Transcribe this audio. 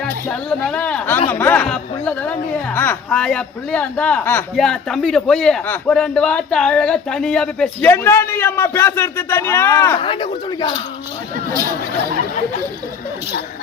செல்லம் தானே? ஆமாம்மா. என் புள்ள தானே நீ? ஆ. என் புள்ளையா இருந்தா என் தம்பிகிட்ட போய் ஒரு ரெண்டு வார்த்தை அழகா தனியா போய் பேசி. என்ன நீ அம்மா பேசுறது தனியா? ஆண்ட கொடுத்துருக்கா.